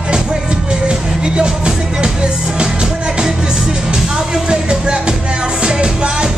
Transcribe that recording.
Crazy with it. And yo, I'm sick of this. When I get this shit, I'm your favorite rapper now. Say bye.